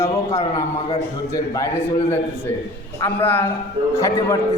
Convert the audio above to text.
যাবো, কারণ আমাদের ধৈর্যের বাইরে চলে যাইতেছে, আমরা খাইতে পারতেছি।